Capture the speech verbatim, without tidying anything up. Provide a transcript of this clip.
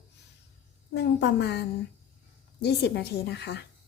นึ่งประมาณ ยี่สิบ นาทีนะคะ